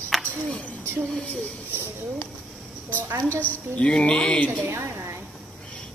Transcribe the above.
Two. Two. Well, I'm just being You need today, aren't I?